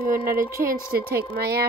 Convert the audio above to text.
You another chance to take my